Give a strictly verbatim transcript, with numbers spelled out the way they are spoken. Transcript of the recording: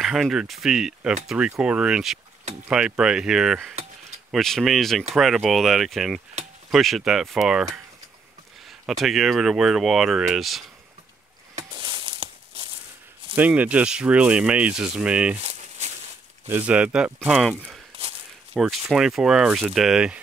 hundred feet of three quarter inch pipe right here, which to me is incredible that it can push it that far. I'll take you over to where the water is. Thing that just really amazes me is that that pump works twenty-four hours a day.